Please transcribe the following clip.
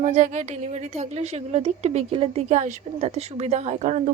জায়গায় ডেলিভারি থাকলে সেগুলো দিয়ে একটু বিকেলের দিকে আসবেন, তাতে সুবিধা হয়, কারণ।